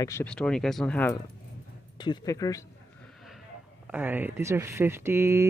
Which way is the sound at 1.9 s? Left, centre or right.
Centre.